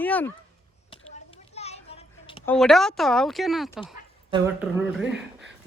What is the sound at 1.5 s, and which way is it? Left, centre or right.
Children playing, left.